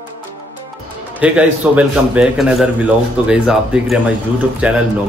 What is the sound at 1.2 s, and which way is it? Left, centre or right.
A man's voice, centre.